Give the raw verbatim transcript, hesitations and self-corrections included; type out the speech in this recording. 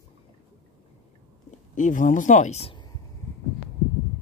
E vamos nós.